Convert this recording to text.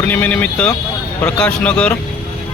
पौर्णिमेनिमित्त प्रकाशनगर.